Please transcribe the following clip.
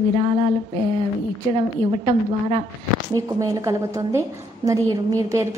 విరాళాలు ఇవ్వటం ద్వారా మీకు మేలు కలుగుతుంది. మరి మీ పేరు.